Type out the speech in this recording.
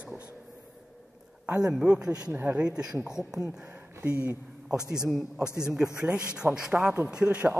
Alle möglichen häretischen Gruppen, die aus diesem Geflecht von Staat und Kirche